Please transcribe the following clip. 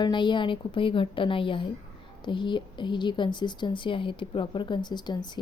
नाही आहे आणि खूपही घट्ट नाही आहे. तर ही जी कन्सिस्टन्सी आहे ती प्रॉपर कन्सिस्टन्सी.